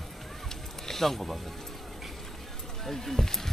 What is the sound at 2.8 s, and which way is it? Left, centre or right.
Speech, centre.